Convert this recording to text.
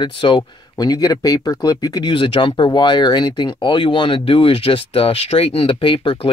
So when you get a paper clip, you could use a jumper wire or anything. All you want to do is just straighten the paper clip.